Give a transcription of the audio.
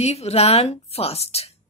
Ran fast.